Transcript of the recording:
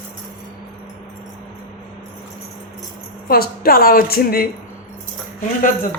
First అలా వచ్చింది. ఉండొద్దు.